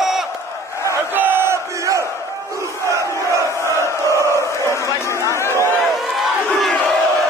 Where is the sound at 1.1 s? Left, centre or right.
Right.